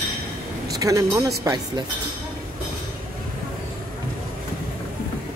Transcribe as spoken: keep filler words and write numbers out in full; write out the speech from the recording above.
Ist keine Monospace Lift.